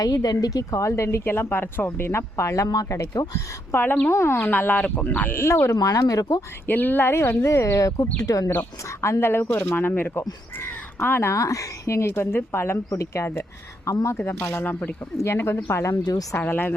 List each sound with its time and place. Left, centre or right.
0.0 s a woman's voice: left
3.7 s a woman's voice: left
5.4 s a woman's voice: left
5.7 s speech: left
6.7 s a woman's voice: left
14.2 s a woman's voice: left
16.4 s speech: left